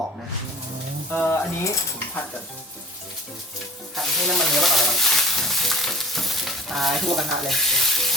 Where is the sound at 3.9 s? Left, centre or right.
Centre.